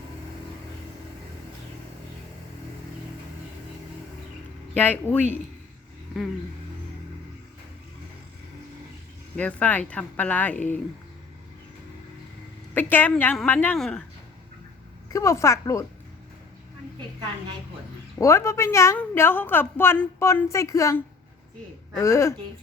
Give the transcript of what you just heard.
ยายอุ้ย ยายฝ้ายทำปลาร้าเอง ไปแกมหยังมันยังอะคือบ่ฝักหลุด มันติดการไงผล โอ้ยบ่เป็นหยัง เดี๋ยวเขาก็ปนปนใส่เครื่อง ที่ เออ